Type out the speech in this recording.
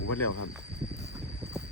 เบิดแล้วครับ